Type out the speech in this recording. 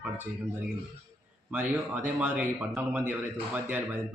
ఏర్పాటు చేయడం జరిగింది. మరియు అదే మాదిరిగా ఈ 14 మంది ఎవరైతే ఉపాధ్యాయులు బదిలీ.